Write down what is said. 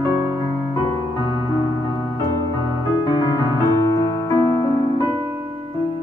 (no speech)